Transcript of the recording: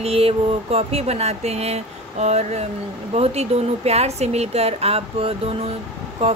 लिए वो कॉफ़ी बनाते हैं और बहुत ही दोनों प्यार से मिलकर आप दोनों।